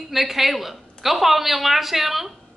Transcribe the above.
Nikayla. Go follow me on my channel.